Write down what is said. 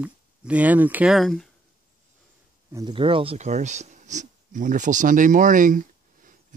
Dan and Karen and the girls, of course. Wonderful Sunday morning.